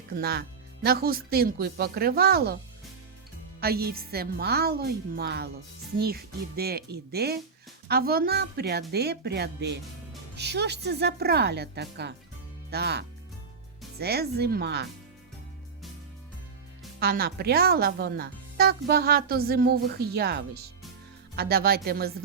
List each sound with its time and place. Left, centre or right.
0.2 s speech: right
3.6 s speech: right
17.0 s speech: right